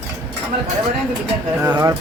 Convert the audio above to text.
અમારા ઘરે બનાવે તો બીજા ઘરે. હા.